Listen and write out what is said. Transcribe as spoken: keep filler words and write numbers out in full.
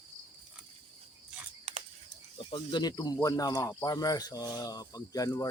Kapag ganitong buwan na mga farmers, uh, pag January.